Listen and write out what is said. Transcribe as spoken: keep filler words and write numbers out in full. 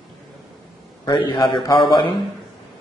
Right, you have your power button.